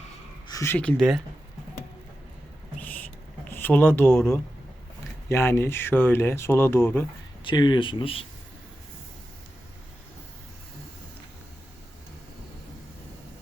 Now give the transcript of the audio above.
Şu şekilde sola doğru, yani şöyle sola doğru çeviriyorsunuz.